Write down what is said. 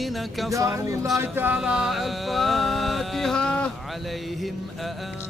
كفروا لله تعالى. الفاتحة. عليهم.